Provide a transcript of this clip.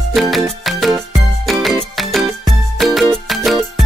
(no speech)